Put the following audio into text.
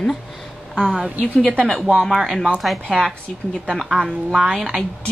You can get them at Walmart in multi-packs. You can get them online. I